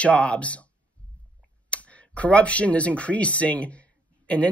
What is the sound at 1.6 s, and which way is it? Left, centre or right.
Speech, left.